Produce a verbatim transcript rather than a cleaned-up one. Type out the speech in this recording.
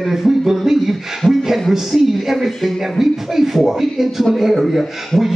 If we believe, we can receive everything that we pray for. Get into an area where